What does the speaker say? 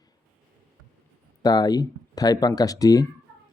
তাই থাই পাঙ্কাশটি।